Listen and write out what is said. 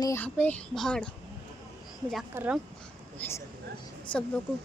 यहाँ पे भाड़ मजाक कर रहा हूँ। सब लोग।